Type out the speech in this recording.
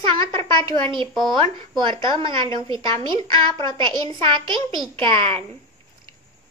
Sangat perpaduanipun, wortel mengandung vitamin A, protein saking tigan.